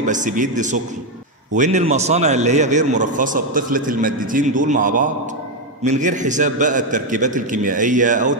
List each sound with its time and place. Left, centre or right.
0.0 s a man's voice: right